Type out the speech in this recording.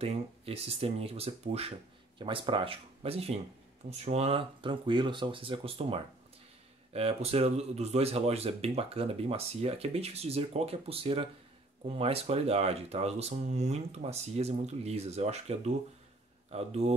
Tem esse sisteminha que você puxa, que é mais prático. Mas enfim, funciona tranquilo, é só você se acostumar. A pulseira dos dois relógios é bem bacana, bem macia. Aqui é bem difícil dizer qual que é a pulseira com mais qualidade, tá? As duas são muito macias e muito lisas. Eu acho que a do